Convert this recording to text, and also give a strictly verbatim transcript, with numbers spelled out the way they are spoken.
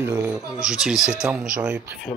J'utilise cette arme, j'aurais préféré.